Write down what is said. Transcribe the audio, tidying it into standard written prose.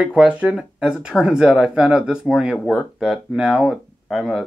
Great question. As it turns out, I found out this morning at work that now I'm a